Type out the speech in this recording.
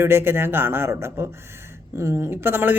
ഇവിടെയൊക്കെ ഞാൻ കാണാറുണ്ട്. അപ്പോൾ ഇപ്പം നമ്മൾ.